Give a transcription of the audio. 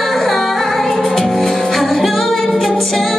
하루의 끝은.